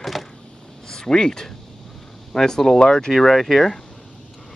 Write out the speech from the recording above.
Sweet. Nice little largie right here.